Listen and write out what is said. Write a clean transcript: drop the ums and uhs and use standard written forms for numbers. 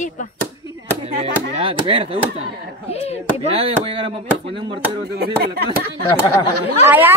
Chispa. Mira, de veras, ¿te gusta? Mira, voy a llegar a poner un mortero de la casa. Allá.